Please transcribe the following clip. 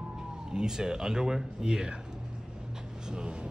You said underwear? Yeah. So.